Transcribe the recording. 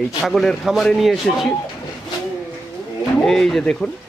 এই ছাগলের খামারে নিয়ে এসেছি। এই যে দেখুন।